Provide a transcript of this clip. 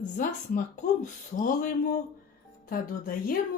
За смаком солимо та додаємо.